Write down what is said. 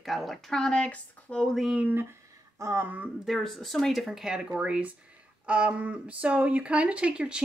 Got electronics, clothing. There's so many different categories. So you kind of take your